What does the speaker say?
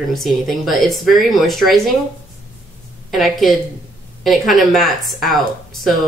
You're gonna see anything, but it's very moisturizing, and it kind of mats out. So.